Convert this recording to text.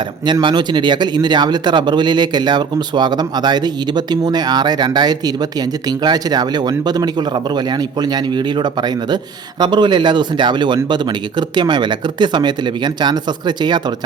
ഞാൻ മനോജ് നെടിയാക്കൽ. ഇന്ന് രാവിലത്തെ റബ്ബർ വിലയിലേക്ക് എല്ലാവർക്കും സ്വാഗതം. അതായത് 23/6/2025 തിങ്കളാഴ്ച രാവിലെ 9 മണിക്കുള്ള റബ്ബർ വിലയാണ് ഇപ്പോൾ ഞാൻ വീഡിയോയിലൂടെ പറയുന്നത്. റബ്ബർ വില എല്ലാ ദിവസവും രാവിലെ 9 മണിക്ക് കൃത്യമായ വില കൃത്യസമയത്ത് ലഭിക്കാൻ ചാനൽ സബ്സ്ക്രൈബ് ചെയ്യാത്തവർ